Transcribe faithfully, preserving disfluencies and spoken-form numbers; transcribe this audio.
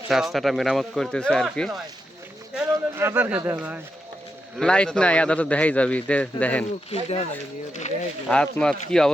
রাস্তাটা মেরামত করতেছে আর কি। লাইট নাই, আদা তো দেখাই যাবি, দেখেন হাত মাত কি অবস্থা।